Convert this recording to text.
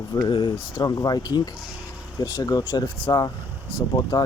W Strong Viking 1 czerwca, sobota.